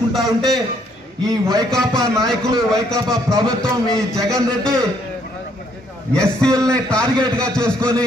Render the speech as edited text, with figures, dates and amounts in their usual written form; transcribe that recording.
ఉంటే ఈ వైకాపా నాయకులు, వైకాపా ప్రభుత్వం, ఈ జగన్ రెడ్డి ఎస్సీలని టార్గెట్ గా చేసుకొని.